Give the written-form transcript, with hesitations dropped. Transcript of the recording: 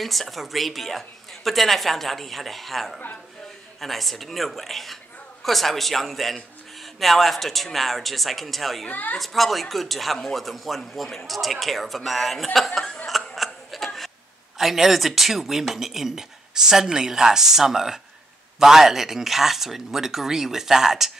Prince of Arabia. But then I found out he had a harem. And I said, no way. Of course, I was young then. Now, after two marriages, I can tell you, it's probably good to have more than one woman to take care of a man. I know the two women in Suddenly Last Summer, Violet and Catherine, would agree with that.